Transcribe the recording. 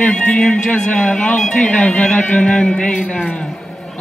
Sevdiyim gözəl, 6 il əvvələ dönən deyiləm.